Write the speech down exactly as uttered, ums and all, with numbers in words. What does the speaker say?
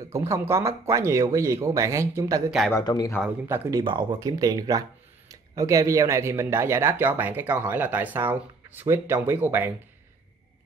Cũng không có mất quá nhiều cái gì của các bạn ấy, chúng ta cứ cài vào trong điện thoại và chúng ta cứ đi bộ và kiếm tiền được rồi. Ok, video này thì mình đã giải đáp cho các bạn cái câu hỏi là tại sao Sweat trong ví của bạn.